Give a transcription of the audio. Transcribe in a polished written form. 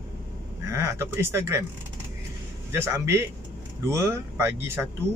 Ataupun Instagram. Just ambil dua, pagi satu.